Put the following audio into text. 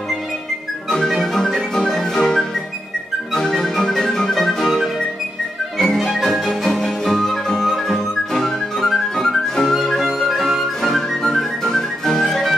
(no speech)